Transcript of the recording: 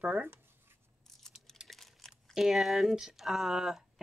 And